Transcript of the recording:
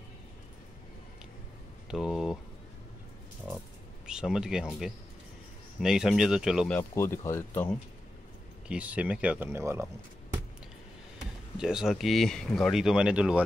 तो आप समझ गए होंगे, नहीं समझे तो चलो मैं आपको दिखा देता हूँ कि इससे मैं क्या करने वाला हूँ। जैसा कि गाड़ी तो मैंने धुलवा।